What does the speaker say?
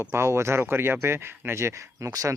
ભાવ વધારો કરી આપે અને જે નુકસાન.